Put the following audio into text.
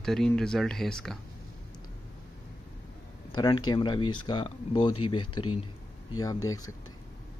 बेहतरीन रिज़ल्ट है इसका। फ्रंट कैमरा भी इसका बहुत ही बेहतरीन है, ये आप देख सकते हैं।